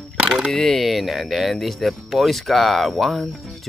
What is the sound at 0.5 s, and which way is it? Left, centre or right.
Speech, centre.